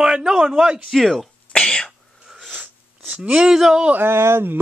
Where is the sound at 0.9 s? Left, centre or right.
Centre.